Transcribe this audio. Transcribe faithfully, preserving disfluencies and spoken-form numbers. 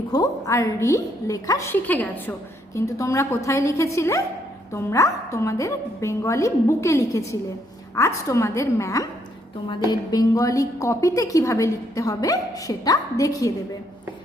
দীর্ঘ আর রি লেখা শিখে গেছো, কিন্তু তোমরা কোথায় লিখেছিলে? তোমরা তোমাদের বেঙ্গলি বুকে লিখেছিলে। আজ তোমাদের ম্যাম তোমাদের বেঙ্গলি কপিতে কিভাবে লিখতে হবে সেটা দেখিয়ে দেবে।